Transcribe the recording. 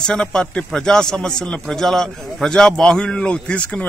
Janasena party ప్రజా సమస్యలను ప్రజా బాహుళ్యంలో తీసుకుని.